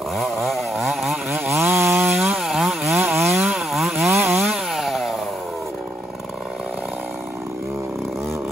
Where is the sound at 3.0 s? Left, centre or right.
Right.